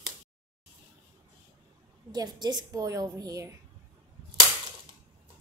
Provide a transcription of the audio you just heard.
You have this board over here.